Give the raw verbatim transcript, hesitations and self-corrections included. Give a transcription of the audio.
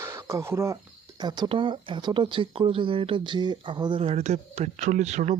কাকুরা এতটা এতটা চেক করেছে গাড়িটা যে আমাদের গাড়িতে পেট্রোলই ছিল না।